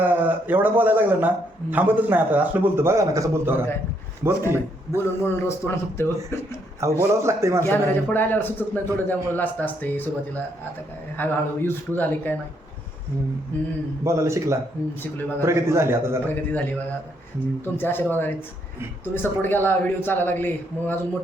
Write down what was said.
एवढा बोलायला लागला ना, थांबतच नाही आता. असलं बोलतो बघा ना, कसं बोलतो बघा. काय? बोल की. बोलून बोलून रोज तोंड दुखतंय हो. अहो, बोलावंच लागतंय माणसाला. कॅमेऱ्याच्या पुढे आल्यावर सुचत नाही थोडं, त्यामुळे लास्ट असते सुरुवातीला. आता काय हळूहळू यूज टू झाले काय नाही. बोलायला शिकला. शिकलोय बघा. प्रगती झाली आता जरा. प्रगती झाली बघा आता. तुमच्या आशीर्वादानेच. तुम्ही सपोर्ट केला, व्हिडिओ चालायला लागले, मग अजून मोठं.